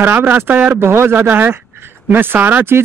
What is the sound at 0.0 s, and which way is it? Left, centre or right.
Speech, right.